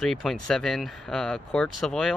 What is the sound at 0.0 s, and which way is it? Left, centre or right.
Speech, centre.